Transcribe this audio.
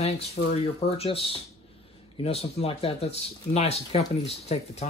Thanks for your purchase. You know, something like that. That's nice of companies to take the time.